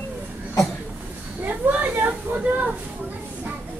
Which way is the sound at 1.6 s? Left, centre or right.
Right.